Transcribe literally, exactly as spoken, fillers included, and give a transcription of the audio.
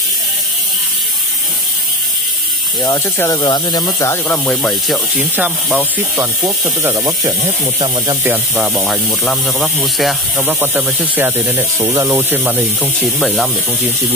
Thì uh, chiếc xe được bán cho em mức giá chỉ có là mười bảy triệu chín trăm, bao ship toàn quốc cho tất cả các bác, chuyển hết một trăm phần trăm tiền và bảo hành một năm cho các bác mua xe. Các bác quan tâm đến chiếc xe thì liên hệ số Zalo trên màn hình không chín bảy năm bảy không chín chín.